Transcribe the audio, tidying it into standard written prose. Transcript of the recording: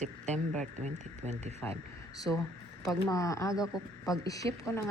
September 2025. So, pag maaga ko, pag i-ship ko na.